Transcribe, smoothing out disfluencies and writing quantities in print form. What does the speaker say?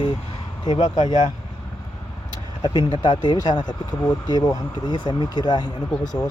Devakāyā abhikkantā, te vijānātha bhikkhavo. Ye vohaṃ kittayissāmi, girāhi anupubbaso.